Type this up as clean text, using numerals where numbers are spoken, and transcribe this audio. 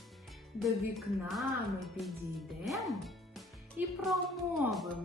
До вікна ми підійдемо і промовимо.